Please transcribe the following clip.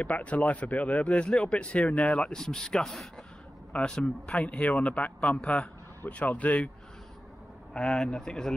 Back to life a bit there, but there's little bits here and there, like there's some scuff, some paint here on the back bumper, which I'll do, and I think there's a